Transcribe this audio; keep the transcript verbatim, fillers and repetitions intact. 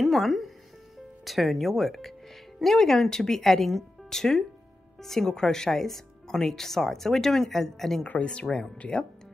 One, turn your work. Now we're going to be adding two single crochets on each side. So we're doing a, an increased round here.